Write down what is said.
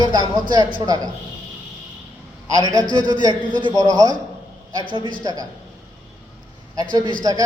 দাম হচ্ছে 100 টাকা। আর এটা চেয়ে যদি একটু যদি বড় হয় 120 টাকা, 120 টাকা।